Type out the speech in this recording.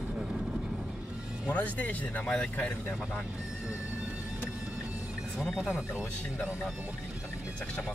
同じ店主で名前だけ変えるみたいなパターンあるじゃん。そのパターンだったら美味しいんだろうなと思って行ったら、めちゃくちゃま